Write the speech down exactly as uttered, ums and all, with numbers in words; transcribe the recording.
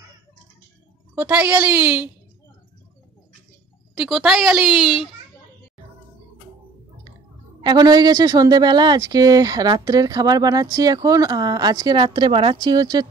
কোথায় গেলি তুই? কোথায় গেলি? এখন হয়ে গেছে সন্ধেবেলা। আজকে রাত্রের খাবার বানাচ্ছি এখন। আজকে রাত্রে বানাচ্ছি হচ্ছে।